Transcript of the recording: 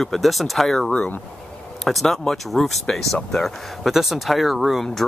This entire room, it's not much roof space up there, but this entire room